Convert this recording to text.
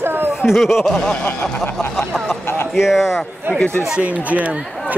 Yeah, we go to the same gym.